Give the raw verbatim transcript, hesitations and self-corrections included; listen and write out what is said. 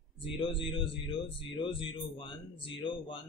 zero zero zero zero zero one zero one.